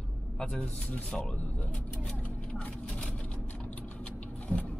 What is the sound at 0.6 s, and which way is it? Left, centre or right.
Speech, left.